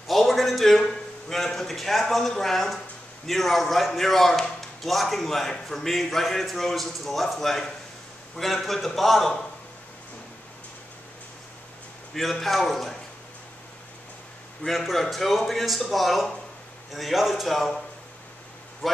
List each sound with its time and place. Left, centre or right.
0.0 s a sound: centre
1.3 s a man's voice: centre
12.1 s a man's voice: centre
14.7 s a man's voice: centre